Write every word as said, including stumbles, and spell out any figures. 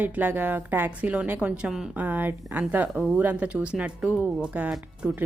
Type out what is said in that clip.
ఇట్లాగా ట్యాక్సీలోనే కొంచెం అంత ఊరంతా చూసినట్టు ఒక టూ.